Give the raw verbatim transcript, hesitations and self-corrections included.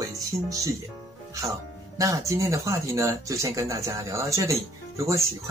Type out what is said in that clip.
为新视野。好，那今天的话题呢，就先跟大家聊到这里。如果喜欢。